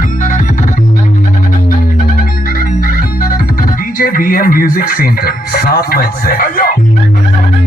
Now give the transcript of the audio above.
DJ BM Music Center. 7 mile से।